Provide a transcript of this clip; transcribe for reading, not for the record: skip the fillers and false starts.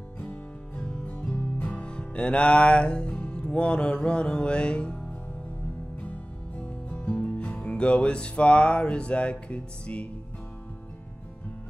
And I'd wanna run away and go as far as I could see.